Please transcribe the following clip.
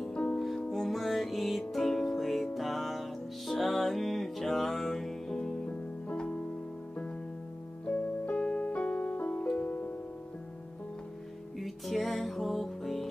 我们一定会大成长。雨天后会。